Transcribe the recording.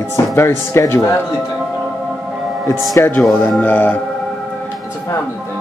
It's very scheduled. Family thing, you know. It's scheduled, and It's a family thing.